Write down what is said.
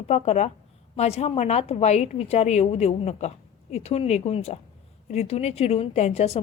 कृपा करा, माझ्या मनात वाईट विचार येऊ देऊ नका. इथून निघून जा. रितूने चिडून त्यांच्यासमोर.